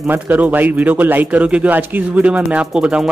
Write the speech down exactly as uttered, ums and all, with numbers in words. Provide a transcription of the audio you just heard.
मत करो भाई, वीडियो को लाइक करो, क्योंकि आज की इस वीडियो में मैं आपको बताऊंगा।